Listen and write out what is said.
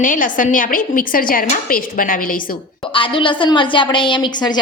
અને લસણની આપણે મિક્સર જારમાં પેસ્ટ બનાવી લઈશું. તો આદુ, લસણ, મરચાં આપણે અહીંયા મિક્સર.